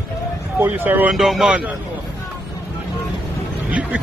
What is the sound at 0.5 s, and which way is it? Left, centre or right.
Speech, right.